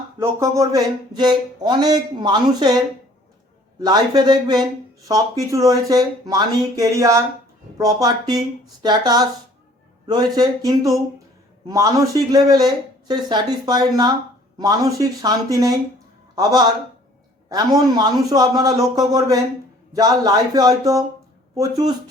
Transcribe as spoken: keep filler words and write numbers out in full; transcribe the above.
লক্ষ্য করবেন যে অনেক মানুষের লাইফে দেখবেন সব কিছু রয়েছে, মানি, career, property, status রয়েছে, কিন্তু মানসিক লেভেলে সে স্যাটিসফাইড না, মানসিক শান্তি নেই। আবার এমন মানুষও আপনারা লক্ষ্য করবেন যার লাইফে হয়তো প্রচুর।